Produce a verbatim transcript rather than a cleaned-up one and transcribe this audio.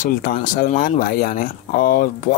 सुल्तान सलमान भाईजान है और।